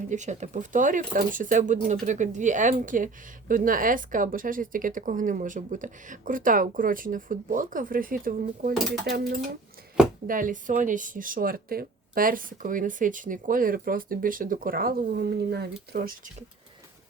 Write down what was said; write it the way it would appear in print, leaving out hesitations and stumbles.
Дівчата, повторів, там, що це буде, наприклад, дві М-ки, одна С або ще щось таке, такого не може бути. Крута укорочена футболка в графітовому кольорі темному. Далі сонячні шорти, персиковий насичений колір, просто більше до коралового мені навіть трошечки.